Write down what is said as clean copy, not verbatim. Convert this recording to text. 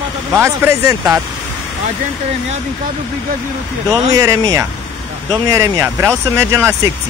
V-ați prezentat. Agent Eremia din cadrul brigăzii rutiere. Domnul Ieremia. Da. Domnul Ieremia, vreau să mergem la secție.